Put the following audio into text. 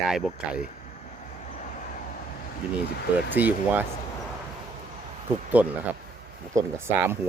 ายบ่ไก่ อยู่นี่สิเปิดสี่หัว ทุกต้นนะครับ ต้นก็สามหัว